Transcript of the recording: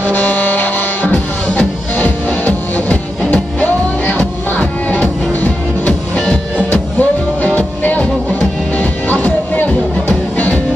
Oh, never mind. Oh, no, never. I said never.